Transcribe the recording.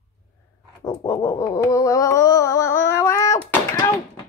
Whoa, whoa, whoa, whoa, whoa, whoa, whoa, whoa, whoa, whoa, whoa, whoa, ow!